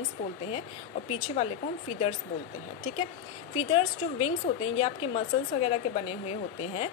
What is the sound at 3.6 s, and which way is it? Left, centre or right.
A woman's voice, left.